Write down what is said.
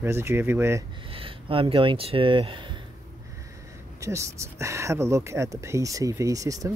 Residue everywhere. I'm going to just have a look at the PCV system.